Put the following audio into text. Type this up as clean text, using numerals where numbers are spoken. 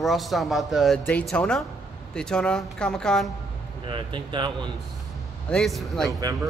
We're also talking about the Daytona Comic-Con. Yeah, I think that one's I think it's like November.